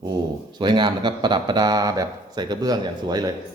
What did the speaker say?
โอ้สวยงามนะครับ ประดับประดาแบบใส่กระเบื้องอย่างสวยเลย